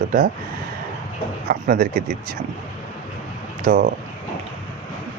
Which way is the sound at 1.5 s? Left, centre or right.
Right.